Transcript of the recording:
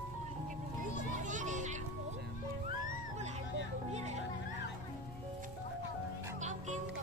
Với lại.